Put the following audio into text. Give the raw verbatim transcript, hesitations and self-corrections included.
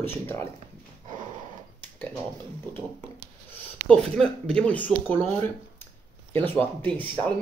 Centrale. Ok, no, un po' troppo. Poi effettivamente vediamo il suo colore e la sua densità.